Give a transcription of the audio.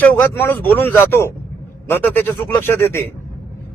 उगात माणूस बोलून जातो, नंतर त्याची चूक लक्षात येते.